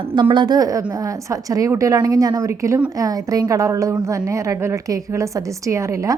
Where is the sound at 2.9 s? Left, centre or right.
Right.